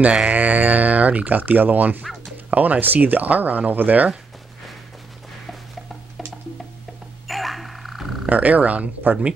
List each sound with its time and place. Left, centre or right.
0.3 s speech: right
7.2 s a sound: centre
8.3 s speech: right